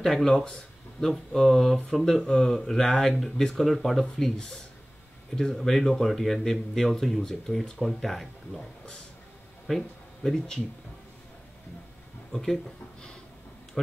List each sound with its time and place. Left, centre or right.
0.0 s speech: centre
9.7 s speech: centre
12.3 s speech: centre